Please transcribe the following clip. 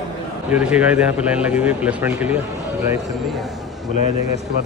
ये देखिए गाइस, यहाँ पे लाइन लगी हुई है प्लेसमेंट के लिए, ड्राइव चल रही है, बुलाया जाएगा इसके बाद।